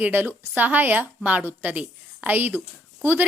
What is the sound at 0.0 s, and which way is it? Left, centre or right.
A woman's voice, right.